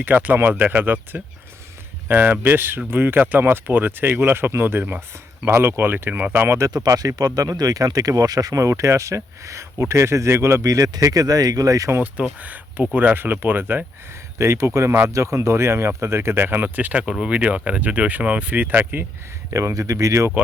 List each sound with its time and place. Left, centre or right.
0.0 s speech: right
5.5 s speech: right
6.6 s speech: right
8.8 s speech: right
10.6 s speech: right
12.1 s speech: right
14.3 s speech: right
16.6 s speech: right
17.1 s speech: centre; by 19.0 s right
19.5 s speech: right
19.7 s speech: right